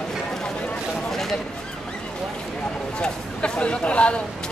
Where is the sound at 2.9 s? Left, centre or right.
Centre.